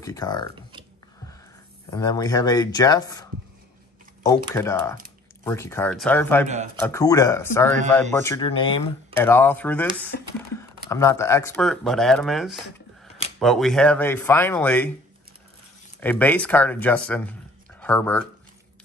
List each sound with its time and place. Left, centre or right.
0.0 s speech: centre
1.9 s speech: centre
4.5 s speech: centre
16.0 s speech: centre